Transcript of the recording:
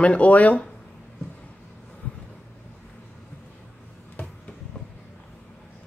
Oil.